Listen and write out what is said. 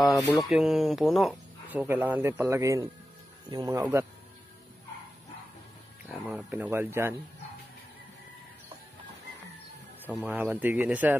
Bulok yung puno. So kailangan din palagin yung mga ugat. Mga pinawal dyan. So mga bantigi ni sir.